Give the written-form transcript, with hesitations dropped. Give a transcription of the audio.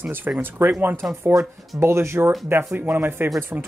In this fragrance. Great one, Tom Ford. Beau de Jour, definitely one of my favorites from